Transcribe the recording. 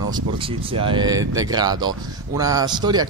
Sporcizia e degrado. Una storia.